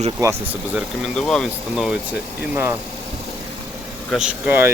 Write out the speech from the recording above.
Дуже класно себе зарекомендував, він становиться і на Кашкай.